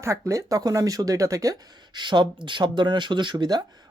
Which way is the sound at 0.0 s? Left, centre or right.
Right.